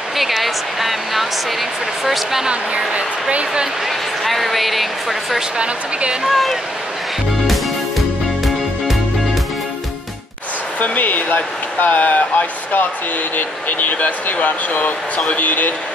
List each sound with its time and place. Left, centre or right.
0.2 s a woman's voice: centre
2.4 s speech: right
4.2 s a woman's voice: centre
5.6 s speech: right
6.2 s a woman's voice: centre
10.8 s speech: left